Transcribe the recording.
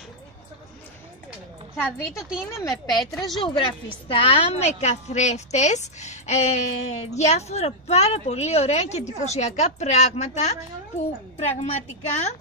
Θα δείτε ότι είναι με πέτρες ζωγραφιστά, με καθρέφτες, διάφορα πάρα πολύ ωραία και εντυπωσιακά πράγματα που πραγματικά.